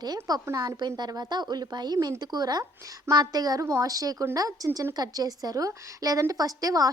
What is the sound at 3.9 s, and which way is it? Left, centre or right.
Speech, right.